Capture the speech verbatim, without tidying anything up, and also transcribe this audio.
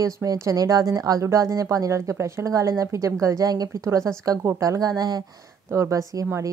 उसमें चने डाल देने, आलू डाल देने, पानी डाल के प्रेशर लगा लेना। फिर जब गल जाएंगे, फिर थोड़ा सा इसका घोटा लगाना है। तो और बस ये हमारी।